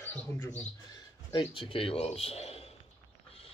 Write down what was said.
180 kilos.